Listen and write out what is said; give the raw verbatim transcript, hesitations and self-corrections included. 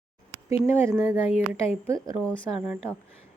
പിന്നെ വരുന്നത് ഇതാ ഈ ഒരു ടൈപ്പ് റോസാണ് കേട്ടോ.